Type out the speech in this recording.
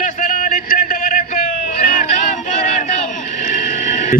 స్థలాలు ఇచ్చేంత వరకు.